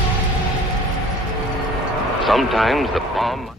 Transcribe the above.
Sometimes the bomb.